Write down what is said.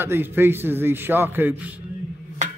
These pieces, these shock hoops.